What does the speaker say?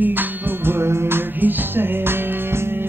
A word he said.